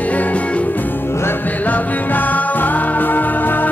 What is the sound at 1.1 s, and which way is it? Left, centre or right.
Music, left.